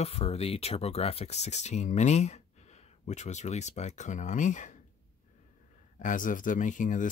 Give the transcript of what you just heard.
For the TurboGrafx-16 Mini, which was released by Konami. As of the making of this